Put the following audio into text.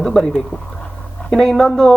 ಬರಿಬೇಕು. ಇನ್ನು ಇನ್ನೊಂದು.